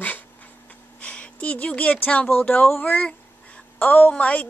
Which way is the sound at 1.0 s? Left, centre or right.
Left.